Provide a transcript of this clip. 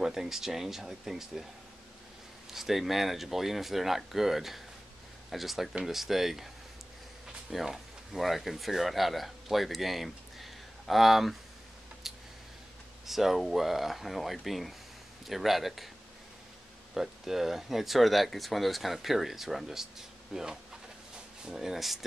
When things change, I like things to stay manageable, even if they're not good. I just like them to stay, you know, where I can figure out how to play the game. So I don't like being erratic, but it's sort of that. It's one of those kind of periods where I'm just, you know, in a state.